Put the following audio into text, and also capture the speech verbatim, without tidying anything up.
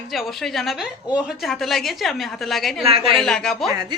যে অবশ্যই জানাবে। ও হচ্ছে হাতে লাগিয়েছে, আমি হাতে লাগাইনি, আমি পরে লাগাবো। হ্যাঁ।